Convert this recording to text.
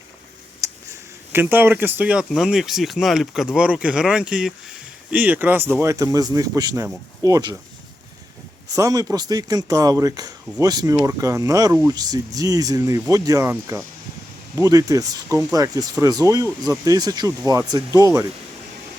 Кентаврики стоять, на них всіх наліпка 2 роки гарантії. І якраз давайте ми з них почнемо. Отже, самий простий кентаврик, восьмерка, на ручці, дізельний, водянка. Буде йти в комплекті з фрезою за 1020 доларів.